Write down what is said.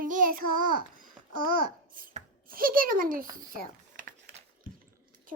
분리해서 세 개를 만들 수 있어요.